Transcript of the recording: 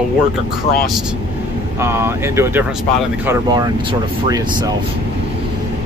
Work across into a different spot on the Cutterbar and sort of free itself.